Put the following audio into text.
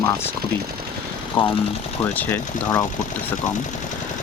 মাছ খুবই কম হয়েছে, ধরাও পড়তেছে কম।